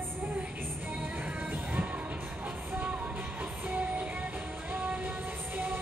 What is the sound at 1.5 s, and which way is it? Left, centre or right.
Music, right.